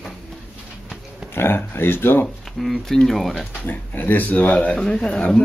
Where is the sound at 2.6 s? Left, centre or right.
Centre.